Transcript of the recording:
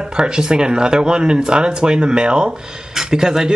Purchasing another one, and it's on its way in the mail because I do